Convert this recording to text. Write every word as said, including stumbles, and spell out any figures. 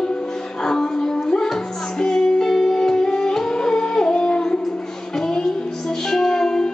Under my skin. He's the shit.